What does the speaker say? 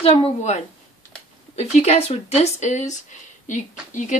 Number 1. If you guess what this is, you get.